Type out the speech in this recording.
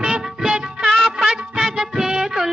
చెట్టా పట్టగ చేతులు.